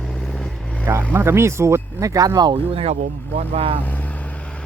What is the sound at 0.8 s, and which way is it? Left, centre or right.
Speech, right.